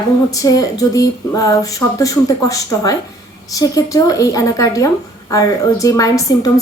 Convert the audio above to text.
এবং হচ্ছে যদি শব্দ শুনতে কষ্ট হয় সেক্ষেত্রেও এই অ্যানাকার্ডিয়াম আর যে মাইন্ড সিমটমস।